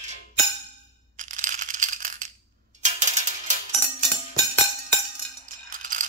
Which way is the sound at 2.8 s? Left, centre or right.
Right.